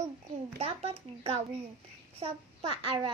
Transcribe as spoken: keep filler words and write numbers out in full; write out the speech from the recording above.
Kung dapat gawin sa paaralan.